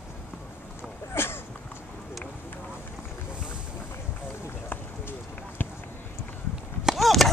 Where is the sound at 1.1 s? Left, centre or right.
Left.